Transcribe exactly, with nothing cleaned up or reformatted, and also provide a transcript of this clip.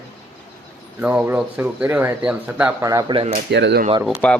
નવો બ્લોગ શરૂ કર્યો હોય તેમ છતાં પણ આપણે અત્યારે જો મારા પપ્પા.